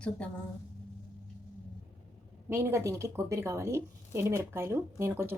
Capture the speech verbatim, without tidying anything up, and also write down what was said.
చూద్దాము. మెయిన్గా దీనికి కొబ్బరి కావాలి, ఎండుమిరపకాయలు నేను కొంచెం.